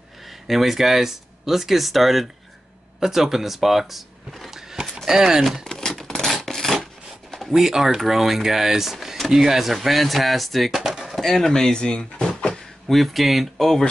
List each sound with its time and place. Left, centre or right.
0.5 s speech: centre
5.6 s rub: centre
7.2 s a sound: centre
7.5 s speech: centre
10.8 s a sound: centre
11.1 s speech: centre
12.3 s drawer open or close: centre
12.8 s speech: centre